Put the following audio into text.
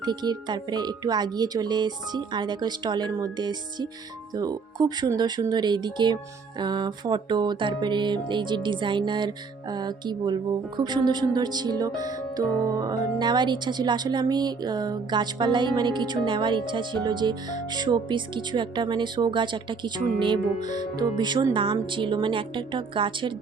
থেকে তারপরে একটু আগিয়ে চলে এসেছি। আর দেখো স্টলের মধ্যে এসেছি, তো খুব সুন্দর সুন্দর এইদিকে ফটো, তারপরে এই যে ডিজাইনার, কি বলবো, খুব সুন্দর সুন্দর ছিল। তো নেওয়ার ইচ্ছা ছিল, আসলে আমি গাছপালাই মানে কিছু নেওয়ার ইচ্ছা ছিল যে শো পিস কিছু একটা, মানে শো গাছ একটা কিছু নেব। তো ভীষণ দাম ছিল, মানে একটা একটা গাছের।